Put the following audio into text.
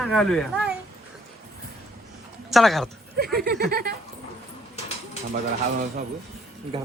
घालूया. चला घरात. थांबा जरा, हळूहळू सांगू.